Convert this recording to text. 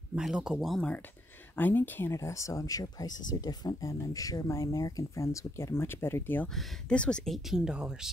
My local Walmart. I'm in Canada, so I'm sure prices are different, and I'm sure my American friends would get a much better deal. This was $18.